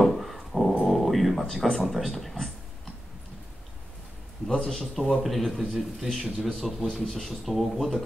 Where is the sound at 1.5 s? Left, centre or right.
Centre.